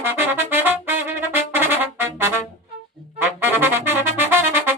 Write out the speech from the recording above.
(no speech)